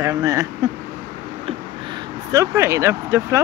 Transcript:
Down there. Still pretty. The flower.